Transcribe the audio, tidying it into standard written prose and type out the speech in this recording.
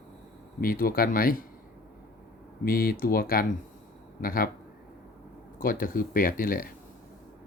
มีตัวกันไหม มีตัวกัน นะครับ ก็จะคือ 8 นี่แหละ